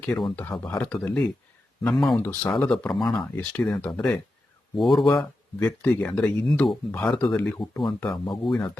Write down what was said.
ಇರುವಂತಹ ಭಾರತದಲ್ಲಿ ನಮ್ಮ ಒಂದು ಸಾಲದ ಪ್ರಮಾಣ ಎಷ್ಟಿದೆ ಅಂತಂದರೆ, ಓರ್ವ ವ್ಯಕ್ತಿಗೆ, ಅಂದರೆ ಇಂದು ಭಾರತದಲ್ಲಿ ಹುಟ್ಟುವಂಥ ಮಗುವಿನ.